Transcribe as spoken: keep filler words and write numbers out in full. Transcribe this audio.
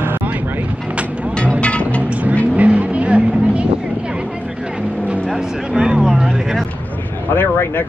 Right? Oh, they were right next.